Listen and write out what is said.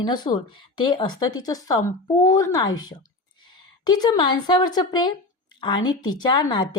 नसून ते असतं तिचं संपूर्ण आयुष्य, तिचं माणसावरचं प्रेम आणि तिच्या नात्या.